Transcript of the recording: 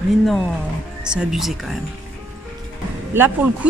Mais non, c'est abusé quand même. Là, pour le coup,